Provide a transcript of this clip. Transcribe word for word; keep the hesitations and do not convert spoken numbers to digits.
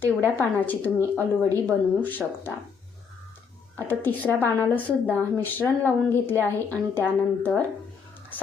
तेवढ्या पानाची तुम्ही अलुवडी बनवू शकता. आता तिसऱ्या पानाला सुद्धा मिश्रण लावून घेतले आहे आणि त्यानंतर.